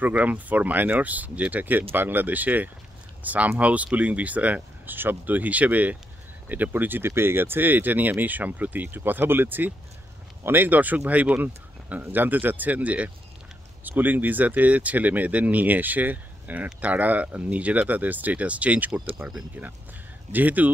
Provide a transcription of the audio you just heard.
Programme for minors, যেটাকে বাংলাদেশে somehow schooling visa শব্দ হিসেবে এটা পরিচিতি পেয়ে গেছে, এটা নিয়ে আমি সম্প্রতি একটু কথা বলেছি। অনেক দর্শক ভাই বোন জানতে চাচ্ছেন যে স্কুলিং ভিসাতে ছেলে মেয়েদের নিয়ে এসে তারা নিজেরা তাদের স্ট্যাটাস চেঞ্জ করতে পারবেন কিনা। যেহেতু